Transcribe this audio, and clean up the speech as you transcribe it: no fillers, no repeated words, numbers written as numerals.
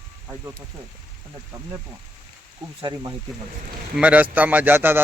ફાયદો થશે અને તમને પણ ખૂબ સારી માહિતી મળશે. અમે રસ્તામાં જતા હતા.